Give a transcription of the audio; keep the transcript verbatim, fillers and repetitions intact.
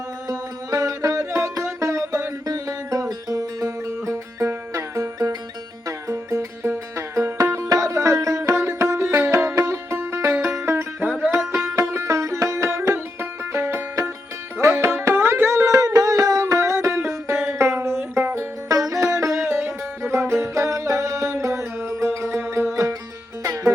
আর কত বানবি দোস্ত। সারা জীবন ঘুরি আমি, সারা জীবন ঘুরি আমি, ও দুঃখ গেল না আমার। লোকে বলে বলে রে, ঘরবাড়ি বালা নাই আমার।